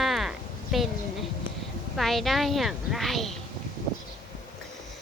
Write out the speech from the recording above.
เป็น ไปได้อย่างไร